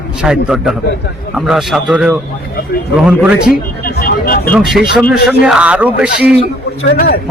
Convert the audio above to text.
সাহিত্য আড্ডা হবে। আমরা সাদরে গ্রহণ করেছি এবং সেই সঙ্গে সঙ্গে আরও বেশি।